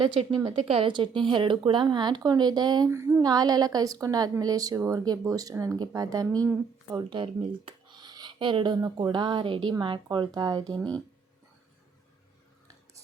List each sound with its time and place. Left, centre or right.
0.0 s speech: right